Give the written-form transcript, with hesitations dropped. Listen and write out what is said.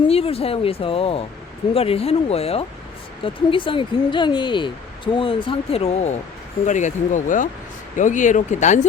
잎을 사용해서 분갈이를 해 놓은 거예요. 그러니까 통기성이 굉장히 좋은 상태로 분갈이가 된 거고요. 여기에 이렇게 난생